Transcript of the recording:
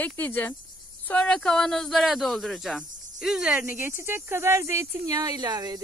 Bekleyeceğim. Sonra kavanozlara dolduracağım. Üzerine geçecek kadar zeytinyağı ilave edeceğim.